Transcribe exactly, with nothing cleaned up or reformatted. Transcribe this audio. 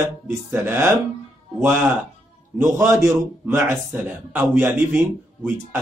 بالسلام ونغادر مع السلام, and we are living with.